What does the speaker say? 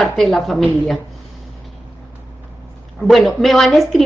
Parte de la familia. Bueno, me van a escribir.